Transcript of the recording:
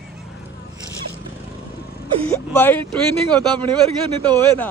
भाई ट्विनिंग होता अपनी वर्गी नहीं तो होए ना।